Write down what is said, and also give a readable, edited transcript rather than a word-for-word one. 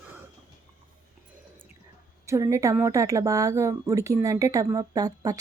చూడండి, టమోటా అట్లా బాగా ఉడికిందంటే.